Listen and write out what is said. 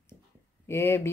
AB.